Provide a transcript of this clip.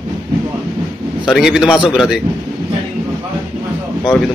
Saringi pintu masuk berarti. Pintu masuk. Oh, pintu.